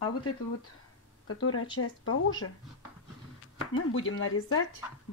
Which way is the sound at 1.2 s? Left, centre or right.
Left.